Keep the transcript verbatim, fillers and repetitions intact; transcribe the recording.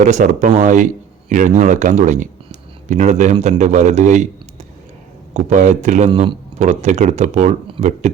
സർപ്പമായി ഇഴഞ്ഞു നടക്കാൻ തുടങ്ങി. പിന്നീട് അദ്ദേഹം തന്റെ വലത് കൈ കുപ്പായത്തിൽ നിന്നും പുറത്തേക്കെടുത്തപ്പോൾ വെട്ടി.